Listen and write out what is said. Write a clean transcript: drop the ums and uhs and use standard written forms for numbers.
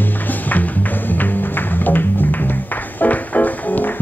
(no speech)